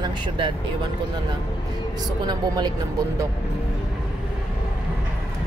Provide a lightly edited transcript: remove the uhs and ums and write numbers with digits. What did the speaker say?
Ng syudad. Iwan ko na lang. Gusto ko nang bumalik ng bundok.